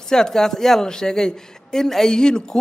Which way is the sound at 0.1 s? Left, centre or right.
Centre.